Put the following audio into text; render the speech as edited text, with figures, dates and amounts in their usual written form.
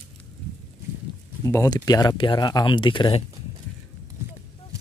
बहुत ही प्यारा प्यारा आम दिख रहा है।